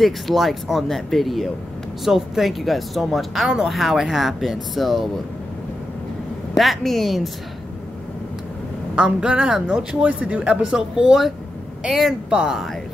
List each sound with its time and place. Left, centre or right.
0.0 s speech: centre
6.5 s speech: centre
8.9 s speech: centre
11.9 s speech: centre